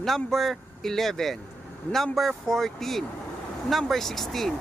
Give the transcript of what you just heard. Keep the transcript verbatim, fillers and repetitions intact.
Number eleven, number fourteen, number sixteen.